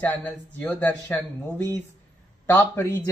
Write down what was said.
Channels, Jio Darshan, movies, top region.